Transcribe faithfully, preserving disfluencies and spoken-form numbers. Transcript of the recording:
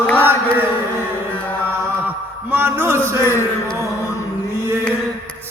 লাগে না। মানুষের মন দিয়ে।